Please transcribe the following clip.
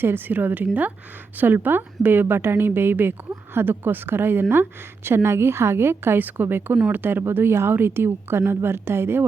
ಸೇರಿಸಿರೋದ್ರಿಂದ ಸ್ವಲ್ಪ ಬಟಾಣಿ ಬೇಯಬೇಕು. ಅದಕ್ಕೋಸ್ಕರ ಇದನ್ನು ಚೆನ್ನಾಗಿ ಹಾಗೆ ಕಾಯಿಸ್ಕೋಬೇಕು. ನೋಡ್ತಾ ಇರ್ಬೋದು ಯಾವ ರೀತಿ ಉಕ್ಕು ಅನ್ನೋದು ಬರ್ತಾಯಿದೆ.